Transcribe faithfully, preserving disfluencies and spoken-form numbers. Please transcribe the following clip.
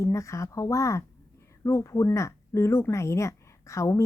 นะคะ เพราะว่า ลูกพรุนน่ะหรือลูกไหนเนี่ยเขามี